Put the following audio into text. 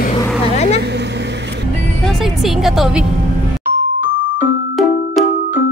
Tara na. Sightseeing ka, Toby.